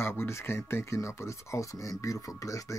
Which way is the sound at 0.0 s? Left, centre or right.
Left.